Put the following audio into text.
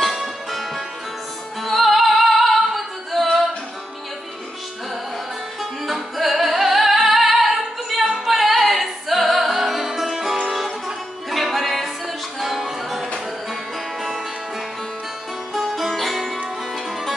Some-te da minha vista, não quero que me apareças tão leve.